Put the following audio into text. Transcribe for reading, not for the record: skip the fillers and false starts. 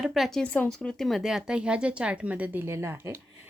प्राचीन संस्कृतीमध्ये आता ह्या ज्या चार्टमध्ये दिलेलं आहे.